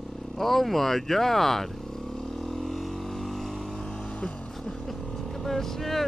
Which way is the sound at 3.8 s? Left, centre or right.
Centre.